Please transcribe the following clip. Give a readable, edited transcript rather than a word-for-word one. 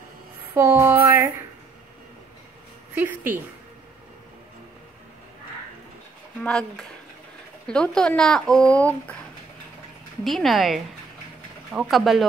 4:50. Magluto na og dinner. O kabalo.